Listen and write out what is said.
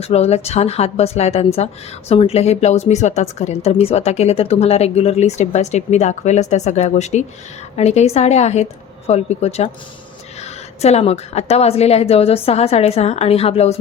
ब्लाऊजला छान हात बसला आहे त्यांचा. सो म्हटलं हे ब्लाऊज मी स्वतःच करेल. तर मी स्वतः केले तर तुम्हाला regularly step by step मी दाखवेलच त्या सगळ्या गोष्टी. आणि काही साड्या आहेत फॉल पिकोच्या. चला मग, आत्ता वाजलेले आहेत जवळजवळ 6, 6:30 आणि हा ब्लाऊज.